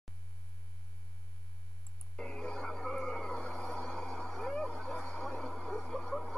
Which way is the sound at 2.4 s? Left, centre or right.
Centre.